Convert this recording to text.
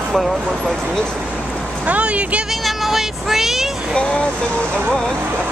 My artwork like this. Oh, you're giving them away free? Yes, I was.